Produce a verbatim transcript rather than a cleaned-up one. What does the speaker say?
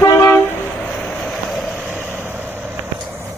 (no speech)